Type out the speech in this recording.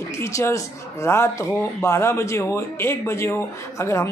Teachers रात हो, 12 बजे हो, 1 बजे हो, अगर हम।